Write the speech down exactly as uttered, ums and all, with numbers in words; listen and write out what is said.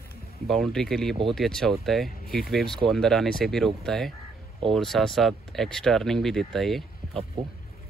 Boundary के लिए बहुत ही अच्छा होता है, हीट वेव्स को अंदर आने से भी रोकता है और साथ साथ एक्स्ट्रा अर्निंग भी देता है ये आपको।